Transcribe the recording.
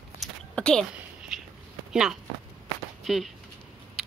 Okay. Now.